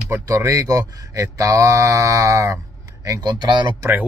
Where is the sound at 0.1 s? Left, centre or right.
Right.